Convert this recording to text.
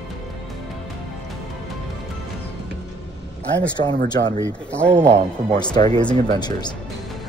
I'm astronomer John Reed. Follow along for more stargazing adventures.